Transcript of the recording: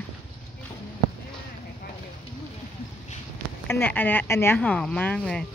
อันเนี้ยหอมมากเลย